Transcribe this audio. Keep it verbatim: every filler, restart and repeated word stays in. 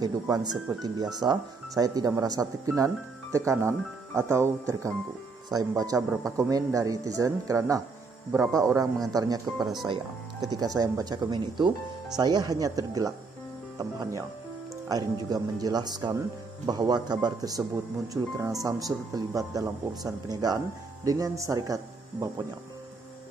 Kehidupan seperti biasa, saya tidak merasa tekanan, tekanan atau terganggu. Saya membaca beberapa komen dari netizen kerana beberapa orang menghantarnya kepada saya. Ketika saya membaca komen itu, saya hanya tergelak. Tambahannya, Irene juga menjelaskan bahawa kabar tersebut muncul kerana Syamsul terlibat dalam urusan perniagaan dengan syarikat bapanya.